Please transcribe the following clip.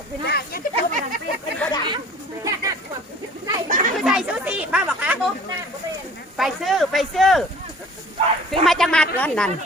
ใส่ซูซี่มาบอกคะ ไปซื้อ ไปซื้อ ซื้อมาจากมัดเงินนั่น